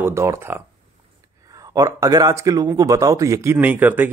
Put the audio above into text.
वो दौर था। और अगर आज के लोगों को बताओ तो यकीन नहीं करते कि।